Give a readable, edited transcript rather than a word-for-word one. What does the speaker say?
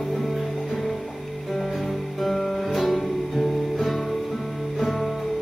(no speech)